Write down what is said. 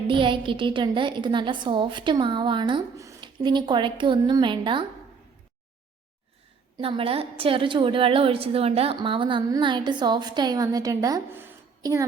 റെഡിയായി കിട്ടിയിട്ടുണ്ട്. ഇത് നല്ല സോഫ്റ്റ് മാവാണ്. ഇതിനി കുഴയ്ക്കൊന്നും വേണ്ട. നമ്മൾ ചെറു ചൂടുവെള്ളം ഒഴിച്ചതുകൊണ്ട് മാവ് നന്നായിട്ട് സോഫ്റ്റായി വന്നിട്ടുണ്ട്. ഇനി